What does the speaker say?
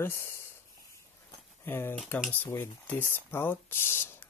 And it comes with this pouch.